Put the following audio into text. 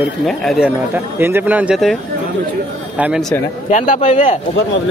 దొరికినాయి అదే అనమాట. ఏం చెప్పినా జత? ఆమెన్సేనా? ఎంత ఇవే?